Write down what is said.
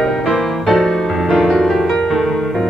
(no speech)